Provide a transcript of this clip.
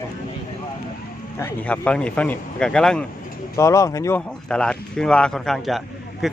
อ่ะนี่ครับฟังนี่ฟังนี่ก็กำลังต่อรองกันอยู่ตลาดคือว่าค่อนข้างจะคึก